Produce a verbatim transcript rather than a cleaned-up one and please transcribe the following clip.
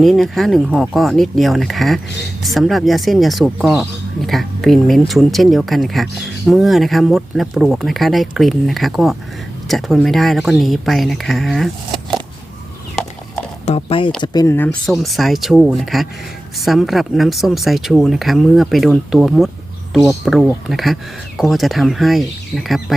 นี้นะคะหนึ่งห่อก็นิดเดียวนะคะสำหรับยาเส้นยาสูบก็นี่ค่ะกลิ่นเหม็นฉุนเช่นเดียวกันค่ะ เมื่อนะคะมดและปลวกนะคะได้กลิ่นนะคะ ก็ จะทนไม่ได้แล้วก็หนีไปนะคะ ต่อไปจะเป็นน้ำส้มสายชูนะคะสำหรับน้ำส้มสายชูนะคะ เมื่อไปโดนตัวมดตัวปลวกนะคะ ก็จะทำให้นะคะไป